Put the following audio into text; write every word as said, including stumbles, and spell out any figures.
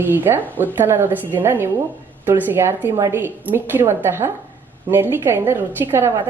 ಈಗ ಉತ್ಥಾನ ದ್ವಾದಶಿ ದಿನ ನೀವು ತುಳಸಿಗೆ ಆರತಿ ಮಾಡಿ ಮಿಕ್ಕಿರುವಂತಹ ನೆಲ್ಲಿಕಾಯಿಂದ ರುಚಿಕರವಾದ.